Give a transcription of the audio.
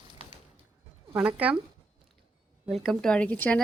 வணக்கம், welcome to Azhagi channel.